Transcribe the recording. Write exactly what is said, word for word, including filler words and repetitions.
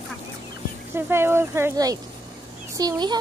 So if I would have heard, like, see, we have.